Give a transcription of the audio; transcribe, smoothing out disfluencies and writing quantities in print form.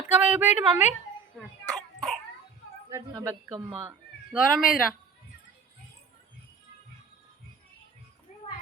బతుకమ్మ చూపెట్టు మమ్మీ. బతుకమ్మ గౌరమ్మ ఎదురా.